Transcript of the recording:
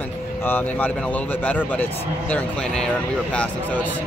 And they might have been a little bit better, but they're in clean air and we were passing, so it's